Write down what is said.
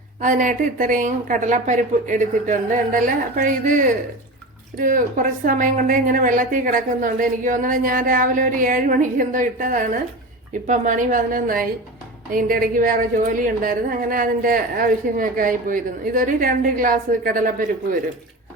അതിനായിട്ട് ഇത്രയും കടലപ്പരിപ്പ് എടുത്തിട്ടുണ്ട് ഉണ്ടല്ലേ. അപ്പോൾ ഇത് ഒരു കുറച്ച് സമയം കൊണ്ട് ഇങ്ങനെ വെള്ളത്തിൽ കിടക്കുന്നുണ്ട്. എനിക്ക് തോന്നുന്നത് ഞാൻ രാവിലെ ഒരു 7 മണിക്ക് എന്തോ ഇട്ടതാണ്. ഇപ്പം മണി 11ആയി. അതിന്റെ ഇടയ്ക്ക് വേറെ ജോലി ഉണ്ടായിരുന്നു. അങ്ങനെ അതിന്റെ ആവശ്യങ്ങൾക്കായി പോയിരുന്നു. ഇതൊരു 2 ഗ്ലാസ് കടലപ്പരിപ്പ് വരും.